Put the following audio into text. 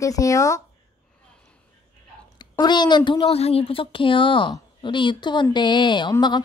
계세요? 우리는 동영상이 부족해요. 우리 유튜버인데 엄마가.